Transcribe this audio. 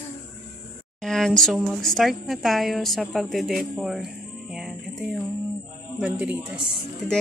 Ayan, so mag-start na tayo sa pagde-decor. Ayan, ito yung banderitas.